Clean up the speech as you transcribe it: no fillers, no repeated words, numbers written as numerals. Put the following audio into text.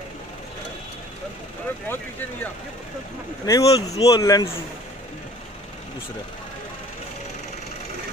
बहुत पीछे नहीं। नहीं, वो लेंस दूसरे।